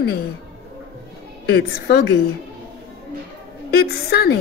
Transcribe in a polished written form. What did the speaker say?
It's foggy. It's sunny.